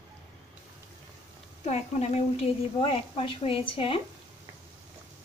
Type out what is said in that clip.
তো এখন আমি উল্টিয়ে দিব, এক পাশ হয়েছে।